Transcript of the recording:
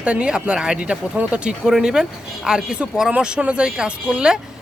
নিয়ে আপনার আইডিটা প্রথমত ঠিক করে নেবেন, আর কিছু পরামর্শ অনুযায়ী কাজ করলে।